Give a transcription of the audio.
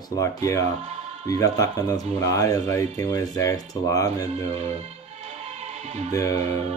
Lá que vive atacando as muralhas, aí tem o exército lá, né? Do,